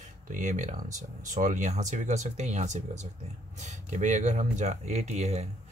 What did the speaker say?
तो ये मेरा आंसर है। सॉल्व यहाँ से भी कर सकते हैं, यहाँ से भी कर सकते हैं कि भाई अगर हम 8 ये है।